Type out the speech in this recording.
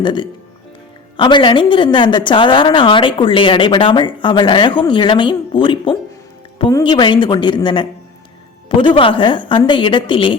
அவள் அணிந்திருந்த அந்த சாதாரண ஆடைக்குள்ளே அடைபடாமல் அவள் அழகும் இளமையும் பூரிப்பும் பொங்கி வழிந்து கொண்டிருந்தன. பொதுவாக அந்த இடத்திலே